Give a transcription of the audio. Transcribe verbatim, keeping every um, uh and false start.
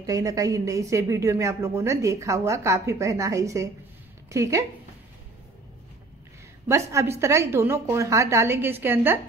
कहीं ना कहीं इसे वीडियो में आप लोगों ने देखा हुआ, काफ़ी पहना है इसे, ठीक है। बस अब इस तरह दोनों को हाथ डालेंगे इसके अंदर।